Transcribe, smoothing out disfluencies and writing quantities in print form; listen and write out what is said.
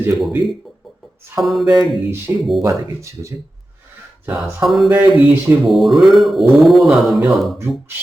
X제곱이 325가 되겠지, 그지? 자, 325를 5로 나누면